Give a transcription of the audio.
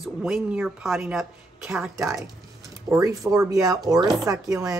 When you're potting up cacti or euphorbia or a succulent.